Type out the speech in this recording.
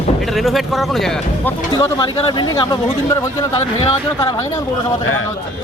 এটা রেনোভেট করার কোনো জায়গা নেই। ব্যক্তিগত মালিকানার বিল্ডিং আমরা বহুদিন ধরে বলছিলাম তাদের ভেঙে নেওয়ার জন্য, তারা ভাঙে না, পৌরসভা থেকে ভাঙা হচ্ছে।